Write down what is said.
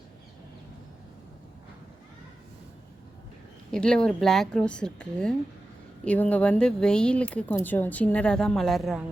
இதில் ஒரு black rose இருக்குது. இவங்க வந்து வெயிலுக்கு கொஞ்சம் சின்னதாக தான் மலர்றாங்க.